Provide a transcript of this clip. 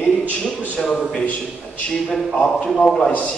82% of the patients achieved optimal glycemic.